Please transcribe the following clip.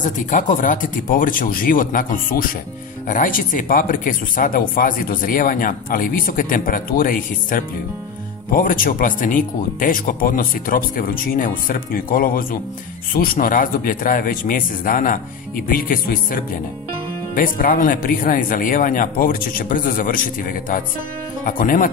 Kako vratiti povrće u život nakon suše? Rajčice i paprike su sada u fazi dozrijevanja, ali visoke temperature ih iscrpljuju. Povrće u plasteniku teško podnosi tropske vrućine u srpnju i kolovozu, sušno razdoblje traje već mjesec dana i biljke su iscrpljene. Bez pravilne prihrane i zalijevanja povrće će brzo završiti vegetaciju. Ako nemate